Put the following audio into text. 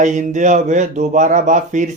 হিন্দি হবে দোবারা বা ফির।